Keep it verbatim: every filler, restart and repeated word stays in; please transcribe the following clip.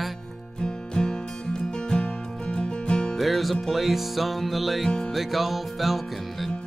There's a place on the lake they call Falcon.